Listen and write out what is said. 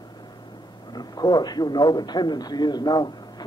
But of course, you know the tendency is now